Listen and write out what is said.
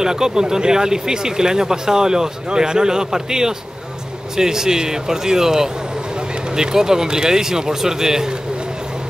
La Copa ante un rival difícil que el año pasado le ganó los dos partidos. Sí, partido de Copa complicadísimo, por suerte.